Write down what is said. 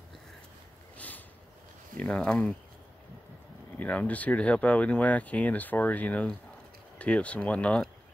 You know, I'm just here to help out any way I can as far as, you know, tips and whatnot.